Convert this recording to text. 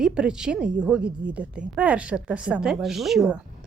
Дві причини його відвідати. Перша та сама те, важлива.